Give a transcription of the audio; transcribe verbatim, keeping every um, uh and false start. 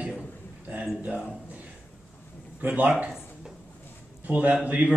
You. And um, good luck. Pull that lever.